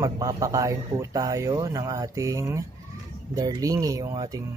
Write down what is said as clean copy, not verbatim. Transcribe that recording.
Magpapakain po tayo ng ating darlingi, yung ating